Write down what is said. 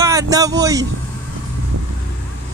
Na boy.